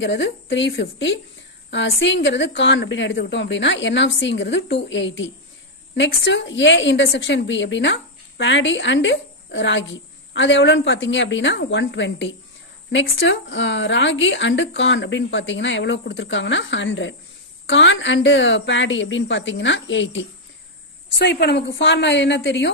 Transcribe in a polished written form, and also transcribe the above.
350, சிங்கிறது corn அப்படின்னு எடுத்துக்கிட்டோம் அப்படின்னா என் of சிங்கிறது 280. Next A intersection B அப்படின்னா பேடி அண்டு ராகி, அது எவ்வளோன்னு பார்த்தீங்க அப்படின்னா 120. Next ragi and corn அப்படின்னு பார்த்தீங்கன்னா எவ்வளோ கொடுத்துருக்காங்கன்னா 100. கார்ன் அண்டு பேடி அப்படின்னு பார்த்தீங்கன்னா 80. ஸோ இப்போ நமக்கு ஃபார்முலா என்ன தெரியும்?